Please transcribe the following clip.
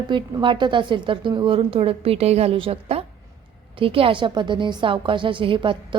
पीठ वाटत असेल तर तुम्ही वरून थोडं पीठही घालू शकता. ठीक आहे, अशा पद्धतीने सावकाश असे हे पातळ.